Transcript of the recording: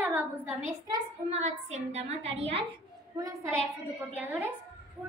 Lavabos de mestres, un magatzem de material, una sala de fotocopiadores, un.